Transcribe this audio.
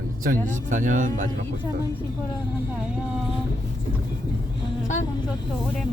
2024년 마지막 콘서트. 2,000원씩 보러 가요. 오늘 콘서트 오래.